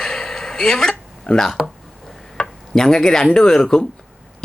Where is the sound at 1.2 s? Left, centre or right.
Centre.